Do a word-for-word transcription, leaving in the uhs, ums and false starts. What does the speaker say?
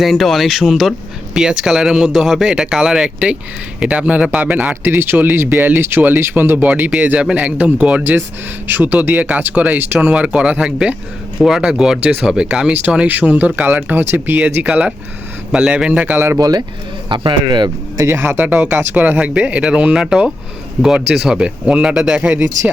ডিজাইনটা অনেক সুন্দর, পেঁয়াজ কালারের মধ্যে হবে। এটা কালার একটাই। এটা আপনারা পাবেন আটত্রিশ, চল্লিশ, বিয়াল্লিশ, চুয়াল্লিশ পর্যন্ত বডি পেয়ে যাবেন। একদম গর্জেস সুতো দিয়ে কাজ করা, স্টোন ওয়ার্ক করা থাকবে, পুরাটা গর্জেস হবে। কামিজটা অনেক সুন্দর, কালারটা হচ্ছে পিঁয়াজি কালার বা ল্যাভেন্ডার কালার বলে। আপনার এই যে হাতাটাও কাজ করা থাকবে, এটার ওড়নাটাও গর্জেস হবে। ওড়নাটা দেখাই দিচ্ছি।